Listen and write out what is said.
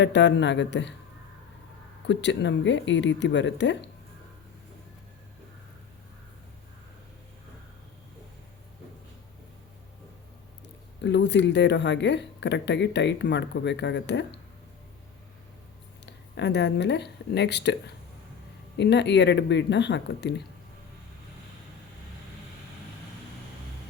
Turn ಆಗುತ್ತೆ. ಕುಚ್ಚು ನಮಗೆ ಈ ರೀತಿ ಬರುತ್ತೆ. ಲೂಸ್ ಇಲ್ಲದೆ ಇರೋ ಹಾಗೆ ಕರೆಕ್ಟಾಗಿ ಟೈಟ್ ಮಾಡ್ಕೋಬೇಕಾಗತ್ತೆ. ಅದಾದಮೇಲೆ ನೆಕ್ಸ್ಟ್ ಇನ್ನು ಎರಡು ಬೀಡನ್ನ ಹಾಕೋತೀನಿ.